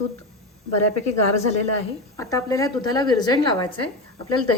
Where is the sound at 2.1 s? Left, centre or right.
Centre.